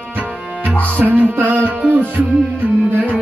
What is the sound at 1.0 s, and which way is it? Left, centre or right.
Music, right.